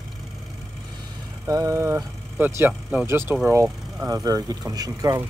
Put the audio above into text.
But yeah, no, just overall, a very good condition car.